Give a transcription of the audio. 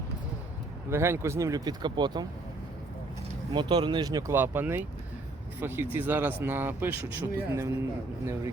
Легенько знімлю під капотом. Мотор нижньоклапаний. Фахівці зараз напишуть, що тут не.